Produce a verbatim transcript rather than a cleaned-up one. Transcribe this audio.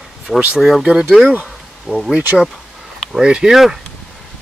First thing I'm gonna do, we'll reach up right here.